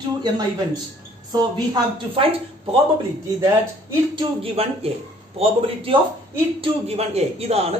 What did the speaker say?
എന്ന event. So we have to find probability that E2 given A. Probability of E2 given A. ഇതാണ്.